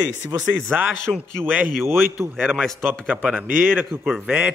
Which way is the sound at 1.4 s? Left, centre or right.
Right.